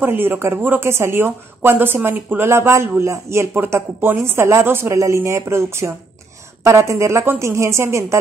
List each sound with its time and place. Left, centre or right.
0.0 s speech: right
0.8 s speech: right
2.4 s speech: right